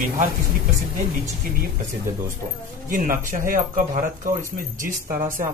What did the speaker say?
बिहार किस लिए प्रसिद्ध है? लीची के लिए प्रसिद्ध है दोस्तों। ये नक्शा है आपका भारत का और इसमें जिस तरह से।